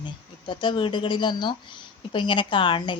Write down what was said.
ഇപ്പോഴത്തെ വീടുകളിലൊന്നും ഇപ്പം ഇങ്ങനെ കാണുന്നില്ല.